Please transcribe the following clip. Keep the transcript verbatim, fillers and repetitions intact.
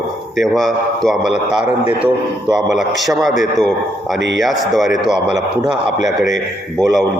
तेव्हा तो आम्हाला तारण देतो, तो आम्हाला क्षमा देतो आणि याचद्वारे तो आम्हाला पुन्हा आपल्याकडे बोलावून.